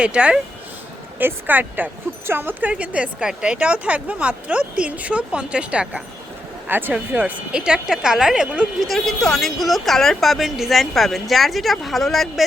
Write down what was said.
এটার স্কার্টটা খুব চমৎকার কিন্তু স্কার্টটা, এটাও থাকবে মাত্র 350 টাকা। আচ্ছা ভিউয়ার্স, এটা একটা কালার, এগুলোর ভিতরে কিন্তু অনেকগুলো কালার পাবেন, ডিজাইন পাবেন, যার যেটা ভালো লাগবে।